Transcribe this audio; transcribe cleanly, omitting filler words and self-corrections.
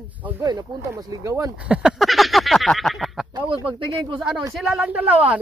Agoy, napunta mas ligawan. Tapos pagtingin ko sa ano, sila lang dalawa.